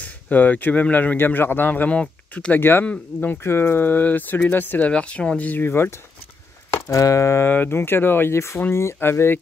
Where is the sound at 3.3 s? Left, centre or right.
Left.